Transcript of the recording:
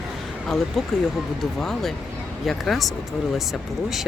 Але поки його будували, якраз утворилася площа.